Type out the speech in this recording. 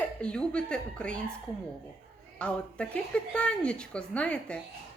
Любите українську мову. А от таке питаннячко, знаєте,